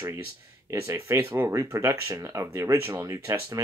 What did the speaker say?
Is a faithful reproduction of the original New Testament.